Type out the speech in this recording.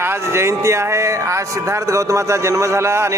आज जयंती आहे. आज सिद्धार्थ गौतमाचा जन्म झाला आणि.